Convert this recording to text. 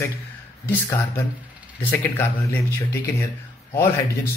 This carbon, the second carbon earlier which we have taken here, all hydrogens